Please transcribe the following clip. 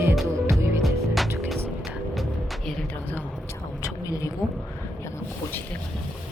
에도 도입이 됐으면 좋겠습니다. 예를 들어서 차 엄청 밀리고 약간 고지대 가는.